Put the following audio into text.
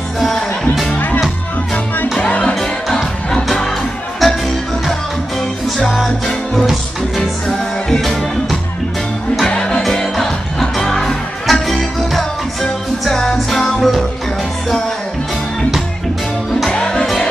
And even though they try to push me aside, and even though sometimes my world capsized.